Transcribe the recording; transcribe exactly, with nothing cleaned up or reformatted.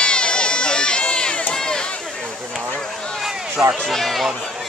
Everything all right? Sharks in the water.